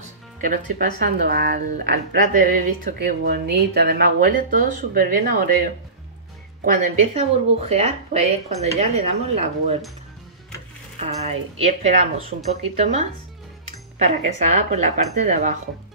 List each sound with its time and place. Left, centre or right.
0.4 s speech: right
6.6 s speech: right
11.0 s speech: right